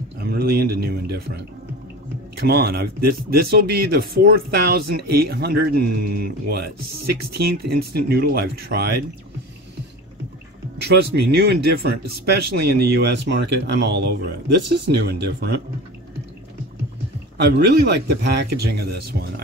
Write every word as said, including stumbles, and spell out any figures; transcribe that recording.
I'm really into new and different. Come on, I've, this this will be the four thousand eight hundred and what sixteenth instant noodle I've tried. Trust me, new and different, especially in the U S market, I'm all over it. This is new and different. I really like the packaging of this one.